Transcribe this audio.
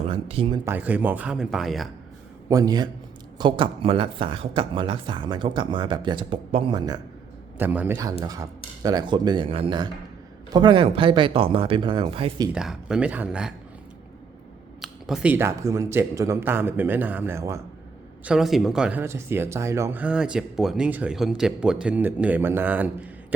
นั้นทิ้งมันไปเคยมองข้ามมันไปอะ วันนี้เขากลับมารักษาเขากลับมารักษามันเขากลับมาแบบอยากจะปกป้องมันอะ แต่มันไม่ทันแล้วครับหลายๆคนเป็นอย่างนั้นนะ เพราะพลังงานของไพ่ใบต่อมาเป็นพลังงานของไพ่สี่ดาบมันไม่ทันแล้ว เพราะสี่ดาบคือมันเจ็บจนน้ำตามันเป็นแม่น้ำแล้วอะ ชาวราศีมังกรท่านอาจจะเสียใจร้องไห้เจ็บปวดนิ่งเฉยทนเจ็บปวดทนเหน็ดเหนื่อยมานาน